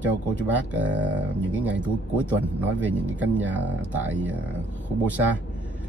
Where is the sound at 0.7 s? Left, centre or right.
Centre.